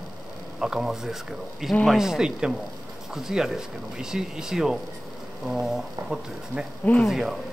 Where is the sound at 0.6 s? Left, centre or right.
Centre.